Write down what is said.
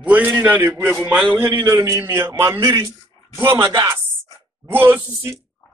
Buo ihe niile a na-ebu ebu, ma ihe niile nọ n'ime ya, ma mmiri, buo ma gas, buo osisi.